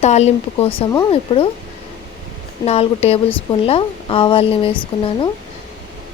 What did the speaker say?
తాలింపు కోసము ఇప్పుడు 4 టేబుల్ స్పూన్ల ఆవాల్ని వేసుకున్నాను.